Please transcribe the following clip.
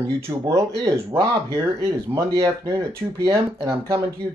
YouTube world. It is Rob here. It is Monday afternoon at 2 p.m. and I'm coming to you